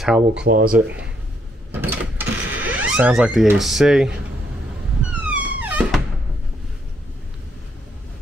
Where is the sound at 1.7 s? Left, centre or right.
Centre.